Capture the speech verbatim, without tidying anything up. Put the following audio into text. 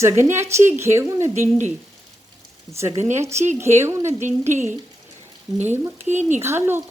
जगण्याची घेऊन दिंडी, जगण्याची घेऊन दिंडी, नेमकी निघालो.